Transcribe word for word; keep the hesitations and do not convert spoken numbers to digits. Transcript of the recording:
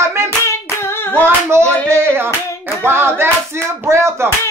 Me one more day, and while that's your breath.